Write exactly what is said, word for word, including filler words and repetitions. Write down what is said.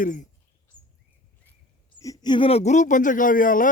இருக்குது. இதில் குரு பஞ்சகாவியால்.